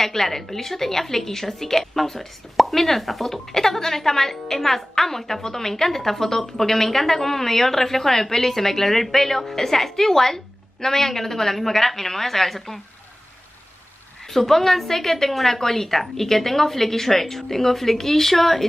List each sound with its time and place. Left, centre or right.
0.0 s a woman's voice: centre
14.3 s a woman's voice: centre